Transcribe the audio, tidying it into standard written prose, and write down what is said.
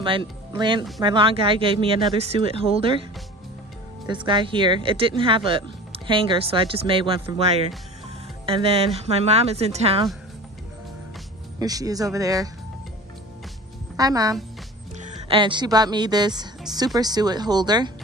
My lawn guy gave me another suet holder. This guy here. It didn't have a hanger, so I just made one from wire. And then my mom is in town. Here she is over there. Hi, Mom. And she bought me this super suet holder.